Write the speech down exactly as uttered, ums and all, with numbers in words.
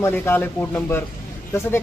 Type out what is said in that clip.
तुम्हाला एक आलं कोड नंबर, तसं ते.